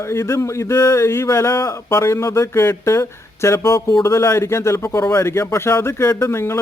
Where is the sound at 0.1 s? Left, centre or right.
Left.